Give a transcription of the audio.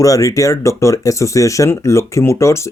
Retired Doctor Association, Lakshmi Motors.